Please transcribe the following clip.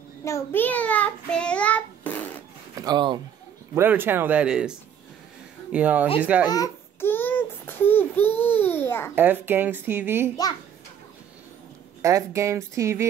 No, beat it up, beat it up. Oh, whatever channel that is. You know, he's got F Games TV. F Games TV? Yeah. F Games TV.